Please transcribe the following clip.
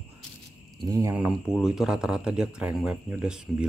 Ini yang 60 itu rata-rata dia crank webnya udah